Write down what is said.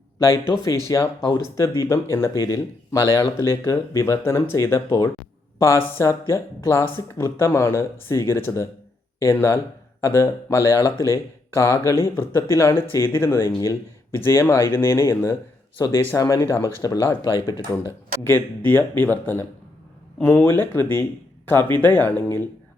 Light of Asia പൗരസ്ത്യ ദീപം എന്ന പേരിൽ മലയാളത്തിലേക്ക് വിവർത്തനം ചെയ്തപ്പോൾ പാശ്ചാത്യ ക്ലാസിക് വൃത്തമാണ് സ്വീകരിച്ചത്. എന്നാൽ അത് മലയാളത്തിലെ കാകളി വൃത്തത്തിലാണ് ചെയ്തിരുന്നതെങ്കിൽ വിജയമായിരുന്നേനെ എന്ന് സ്വദേശാഭിമാനി രാമകൃഷ്ണപിള്ള അഭിപ്രായപ്പെട്ടിട്ടുണ്ട്. ഗദ്യ വിവർത്തനം. മൂലകൃതി കവിതയാണെങ്കിൽ